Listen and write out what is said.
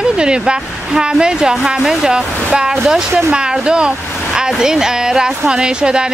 نمی‌دونیم و همه جا برداشت مردم از این رسانه‌ای شدن.